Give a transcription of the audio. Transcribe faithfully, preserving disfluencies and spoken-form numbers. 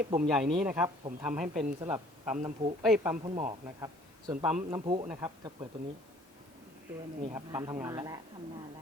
ปุ่มใหญ่นี้นะครับ ผมทำให้เป็นสำหรับปั๊มน้ำพุเอ้ยปั๊มพ่นหมอกนะครับ ส่วนปั๊มน้ำพุนะครับจะเปิดตัวนี้ ตัวหนึ่ง นี่ครับปั๊มทำงานแล้ว ทำงานแล้ว